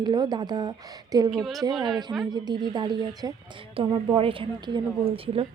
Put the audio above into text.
দাদা তেল ভরছে, আর এখানে যে দিদি দাঁড়িয়ে আছে। তো আমার বর এখানে কি যেন বলছিল।